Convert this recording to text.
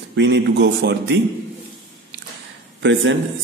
We need to go for the present.